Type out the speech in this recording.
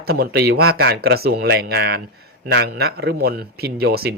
ฐมนตรีว่าการกระทรวงแรงงาน นางณฤมล ภิญโญสิน